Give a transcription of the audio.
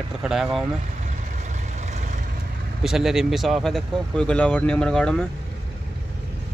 Tractor खड़ा है गाँव में। पिछले रिम भी साफ है, देखो कोई गलावट नहीं मरगाड़ में।